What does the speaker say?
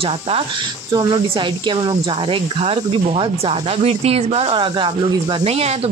जाता। तो हम लोग डिसाइड किया अब हम लोग जा रहे हैं घर, क्योंकि बहुत ज़्यादा भीड़ थी इस बार। और अगर आप लोग इस बार नहीं आए तो।